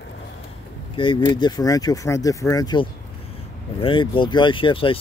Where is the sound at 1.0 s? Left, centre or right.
Left.